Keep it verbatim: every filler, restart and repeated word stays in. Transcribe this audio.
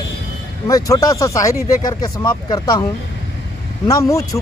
मैं छोटा सा शायरी दे करके समाप्त करता हूँ। ना मुँह छुप।